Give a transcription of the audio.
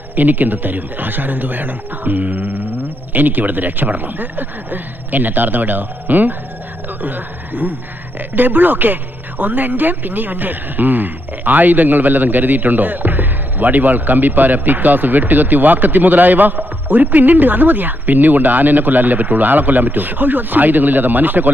എനിക്കെന്ത് തരും? ആശാൻ എന്ത് വേണം? എനിക്കിവിടുന്ന് രക്ഷപ്പെടണം. എന്നെ തുറന്നു വിടോ? ഡബിൾ ഓക്കെ, ഒന്ന് എന്റെ പിന്നെ ഇവന്റെ. ആയുധങ്ങൾ വല്ലതും കരുതിയിട്ടുണ്ടോ? വടിവാൾ, കമ്പിപ്പാര, പിക്കാസ്, വെട്ടുകത്തി, വാക്കത്തി മുതലായവ. ഒരു പിന്നുണ്ട്, അത് മതിയാ? പിന്നുകൊണ്ട് ആനനെ കൊല്ലാനല്ലേ പറ്റുള്ളൂ, ആളെ കൊല്ലാൻ പറ്റുമോ? ആയുധങ്ങളില്ലാതെ മനുഷ്യനെ.